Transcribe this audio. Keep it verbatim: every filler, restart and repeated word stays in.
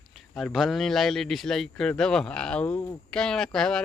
ଆର୍ ଭଲ୍ ନାଇଁ ଲାଗିଲେ ଡିସଲାଇକ୍ କରିଦେବ। ଆଉ କାଣା କହେବାର୍।